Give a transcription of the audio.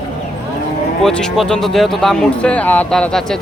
25 পর্যন্ত যেহেতু দাম উঠছে, আর তারা চাচ্ছে।